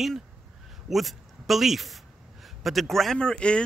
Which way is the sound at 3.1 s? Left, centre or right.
Centre.